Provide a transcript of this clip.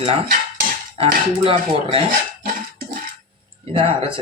நான் தூளாக போடுறேன். இதை அரைச்சி.